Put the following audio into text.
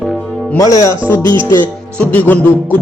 ಮಳೆಯ ಸುದ್ದಿ ಇಷ್ಟೇ. ಸುದ್ದಿಗೊಂದು.